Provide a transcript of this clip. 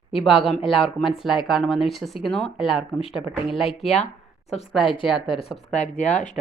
ഈ ഭാഗം എല്ലാവർക്കും മനസ്സിലായി കാണുമെന്ന് വിശ്വസിക്കുന്നു. എല്ലാവർക്കും ഇഷ്ടപ്പെട്ടെങ്കിൽ ലൈക്ക് ചെയ്യുക, സബ്സ്ക്രൈബ് ചെയ്യാത്തവർ സബ്സ്ക്രൈബ് ചെയ്യുക.